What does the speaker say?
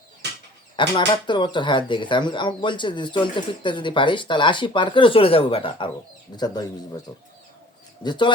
এখন 78 বছর হায়াত দিয়ে গেছে। আমাকে বলছে যে চলতে ফিরতে যদি পারিস তাহলে 80 পার করে চলে যাবো বেটা, আরও 2, 4, 10, 20 বছর যে চলা।